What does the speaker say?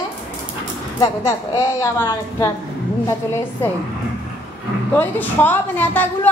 দেখো দেখো, এই আবার আরেকটা গুন্ডা চলে এসছে। তোরা যদি সব নেতাগুলো।